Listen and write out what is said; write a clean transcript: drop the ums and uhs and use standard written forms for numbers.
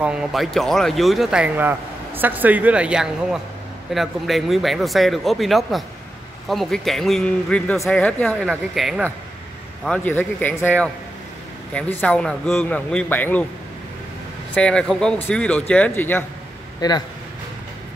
Còn 7 chỗ là dưới nó toàn là sắt xi với lại dằn không à. Đây là cụm đèn nguyên bản theo xe được ốp inox nè. Có một cái kẽn nguyên riêng theo xe hết nhá. Đây là cái kẽn nè. Đó, anh chị thấy cái kẽn xe không? Kẽn phía sau nè, gương nè, nguyên bản luôn. Xe này không có một xíu gì độ chế anh chị nha. Đây nè.